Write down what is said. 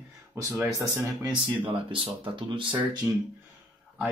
O celular está sendo reconhecido. Olha lá, pessoal, tá tudo certinho.